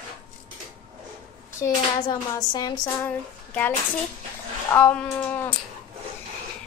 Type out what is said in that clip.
She has a Samsung Galaxy.